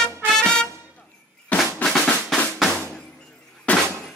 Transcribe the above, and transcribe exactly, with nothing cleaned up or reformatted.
(no speech)